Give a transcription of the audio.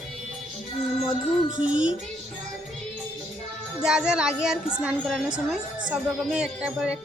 মধু, ঘি, যা যা লাগে আর কি স্নান করানোর সময় সব রকমের একটার পর।